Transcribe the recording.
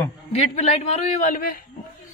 Gate पे light मारो ये वाले पे।